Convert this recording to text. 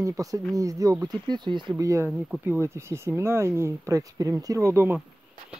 Не сделал бы теплицу, если бы я не купил эти все семена и не проэкспериментировал дома.